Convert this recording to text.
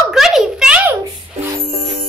Goody, thanks!